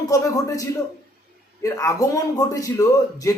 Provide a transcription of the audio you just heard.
কবে ঘটেছিল? এর আগমন ঘটেছিল যে।